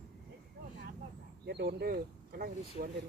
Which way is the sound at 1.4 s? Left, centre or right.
Right.